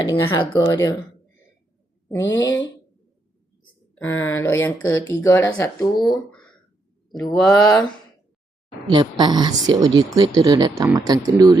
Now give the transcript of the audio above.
Dengan harga dia. Ni loyang ketiga lah. Satu, dua. Lepas siap order kuih, terus datang makan kenduri.